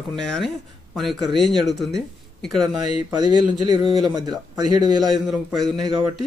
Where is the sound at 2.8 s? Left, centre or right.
Centre.